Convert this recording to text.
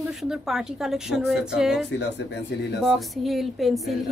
সুন্দর সুন্দর party collection রয়েছে, বক্স হিল আছে, পেন্সিল হিল আছে, box hill, pencil.